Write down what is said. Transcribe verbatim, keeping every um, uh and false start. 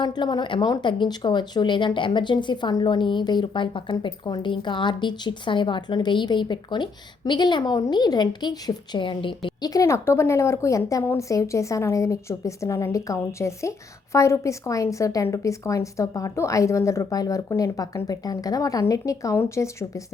దాంట్లో మనం అమౌంట్ తగ్గించుకోవచ్చు. లేదంటే ఎమర్జెన్సీ ఫండ్లోని వెయ్యి రూపాయలు పక్కన పెట్టుకోండి. ఇంకా ఆర్డీ చిట్స్ అనే వాటిలోని వెయ్యి వెయ్యి పెట్టుకొని మిగిలిన అమౌంట్ని రెంట్కి షిఫ్ట్ చేయండి. ఇక నేను అక్టోబర్ నెల వరకు ఎంత అమౌంట్ సేవ్ చేశాను అనేది మీకు చూపిస్తున్నానండి. కౌంట్ చేసి five rupees coins, ten rupees కాయిన్స్తో పాటు ఐదు వందల రూపాయల వరకు నేను పక్కన పెట్టాను కదా, వాటి అన్నిటినీ కౌంట్ చేసి చూపిస్తున్నాను.